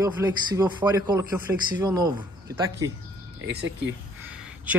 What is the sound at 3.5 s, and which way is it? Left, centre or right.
Speech, right.